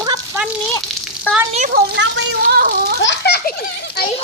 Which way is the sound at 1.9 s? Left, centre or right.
Right.